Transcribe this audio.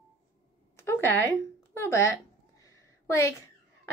Okay, a little bit. Like,